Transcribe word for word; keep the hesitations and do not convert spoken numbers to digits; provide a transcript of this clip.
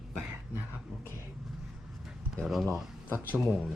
แปด นะครับ โอเค เดี๋ยวเรารอสักชั่วโมงหนึ่ง